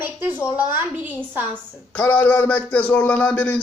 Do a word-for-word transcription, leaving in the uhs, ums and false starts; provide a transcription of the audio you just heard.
Vermekte zorlanan bir insansın. Karar vermekte zorlanan bir